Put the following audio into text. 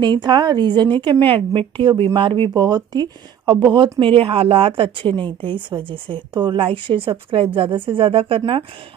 नहीं था। रीज़न है कि मैं एडमिट थी और बीमार भी बहुत थी और बहुत मेरे हालात अच्छे नहीं थे, इस वजह से। तो like, share, subscribe ज़्यादा से ज़्यादा करना।